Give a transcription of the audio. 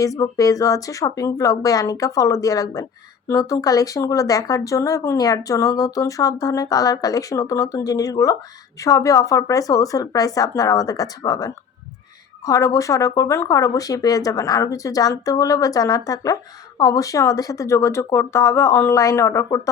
Facebook পেজও আছে, shopping blog by Anika, follow দিয়ে রাখবেন নতুন কালেকশনগুলো দেখার জন্য এবং নেওয়ার জন্য। নতুন সব ধরনের কালার কালেকশন, নতুন নতুন জিনিসগুলো সবই offer price, wholesale প্রাইসে আপনারা আমাদের কাছে পাবেন। ঘরে বসে অর্ডার করবেন, ঘরে বসেই পেয়ে যাবেন। আরও কিছু জানতে হলে বা জানার থাকলে অবশ্যই আমাদের সাথে যোগাযোগ করতে হবে, অনলাইনে অর্ডার করতে।